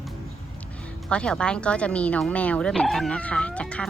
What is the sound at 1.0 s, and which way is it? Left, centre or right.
Speech, centre.